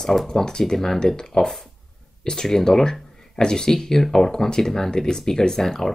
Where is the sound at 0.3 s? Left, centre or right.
Centre.